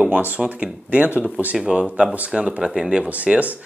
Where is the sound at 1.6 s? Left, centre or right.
Centre.